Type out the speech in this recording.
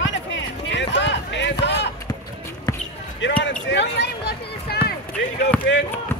Hands up, hands up. Get on him, Sammy. Don't let him go to the side. There you go, Finn.